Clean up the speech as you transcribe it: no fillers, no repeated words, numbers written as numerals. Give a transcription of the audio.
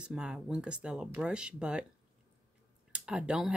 My Wink of Stella brush, but I don't